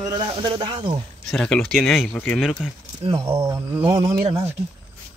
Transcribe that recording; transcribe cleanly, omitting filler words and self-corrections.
¿Dónde lo has dejado? ¿Será que los tiene ahí? Porque yo miro que... No, no, no mira nada aquí.